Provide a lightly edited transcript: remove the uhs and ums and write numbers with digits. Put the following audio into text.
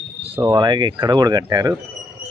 So అలాగే ఇక్కడ కూడా కట్టారు.